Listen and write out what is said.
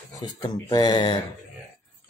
Sistem per.